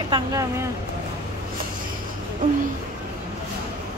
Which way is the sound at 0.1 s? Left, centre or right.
Centre.